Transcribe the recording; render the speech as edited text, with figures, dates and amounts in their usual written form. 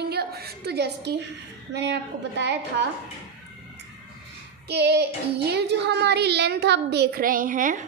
तो जैसे कि मैंने आपको बताया था कि ये जो हमारी लेंथ आप देख रहे हैं।